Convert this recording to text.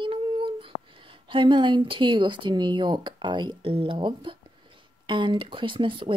Home Alone 2, Lost in New York, I love. And Christmas with